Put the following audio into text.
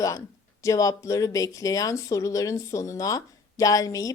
Cevapları bekleyen soruların sonuna gelmeyi.